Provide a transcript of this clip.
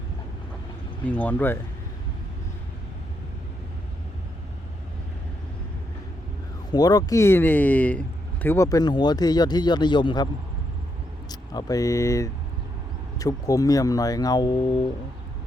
มีงอนด้วย หัวร็อกกี้นี่ถือว่าเป็นหัวที่ยอดฮิตยอดนิยมครับ เอาไป ชุบโครเมียมหน่อยเงา